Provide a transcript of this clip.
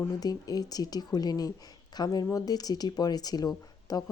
কোনোদিন এই চিঠি খুলেনি। খামের মধ্যে চিঠি পড়েছিল। তখন।